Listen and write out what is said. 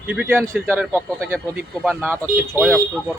টিভিটেন শিলচরের পক্ষ থেকে প্রদীপ কুমার নাথ আজকে 6 অক্টোবর।